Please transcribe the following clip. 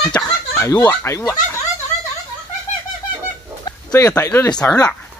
哎呦啊，哎呦啊！这个逮着这绳了。